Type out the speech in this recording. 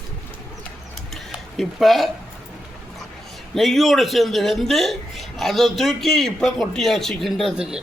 இப்போ நெய்யோடு சேர்ந்து வெந்து அதை தூக்கி இப்போ கொட்டியாச்சு கிண்டுறதுக்கு.